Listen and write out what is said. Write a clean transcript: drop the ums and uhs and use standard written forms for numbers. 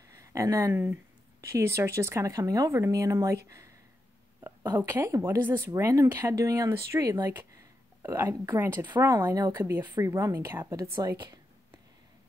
And then she starts just kind of coming over to me, and I'm like, okay, what is this random cat doing on the street? Like, granted, for all I know, it could be a free roaming cat, but it's like,